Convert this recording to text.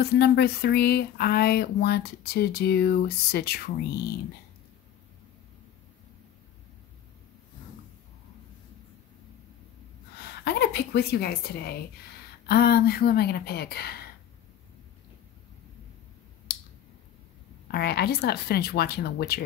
With number 3, I want to do citrine. I'm gonna pick with you guys today. Who am I gonna pick? All right, I just got finished watching The Witcher.